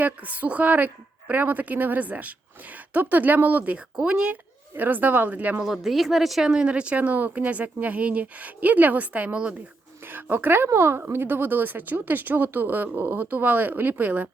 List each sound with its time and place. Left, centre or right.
0.0 s speech: right
4.7 s speech: right
5.6 s speech: centre
10.1 s speech: right